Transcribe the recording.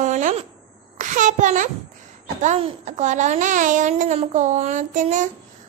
Onam, happy Onam. അപ്പം corona ആയതുകൊണ്ട് നമുക്ക് ഓണത്തിന്.